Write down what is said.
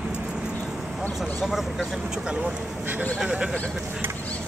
Vamos a la sombra porque hace mucho calor.